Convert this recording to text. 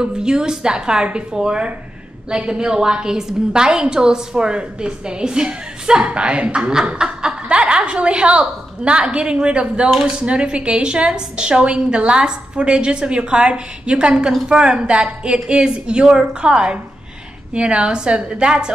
You've used that card before, like the Milwaukee. He's been buying tools for these days. So buying tools. That actually helped not getting rid of those notifications showing the last 4 digits of your card. You can confirm that it is your card, you know, so that's